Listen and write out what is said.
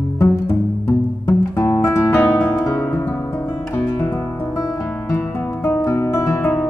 (no speech)